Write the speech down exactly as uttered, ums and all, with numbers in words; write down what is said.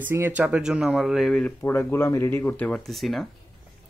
এর চাপের জন্য আমার প্রোডাক্টগুলো আমি রেডি করতে পারতেছি না।